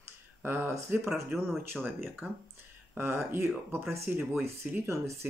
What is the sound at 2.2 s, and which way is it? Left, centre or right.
Speech, right.